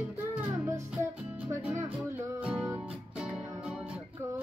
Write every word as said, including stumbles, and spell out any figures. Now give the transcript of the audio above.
Kita basta pag nahulog, ikaw at ako.